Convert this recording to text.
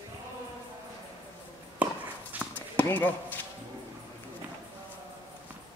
Lungo.